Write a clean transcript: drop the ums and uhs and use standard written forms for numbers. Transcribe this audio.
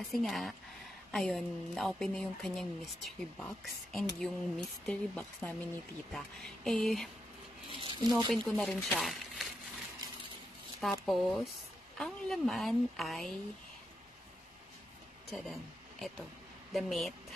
Kasi nga, ayun, na-open na yung kanyang mystery box. And yung mystery box namin ni Tita, eh, inopen ko na rin siya. Tapos, ang laman ay, tchadan, eto, damit.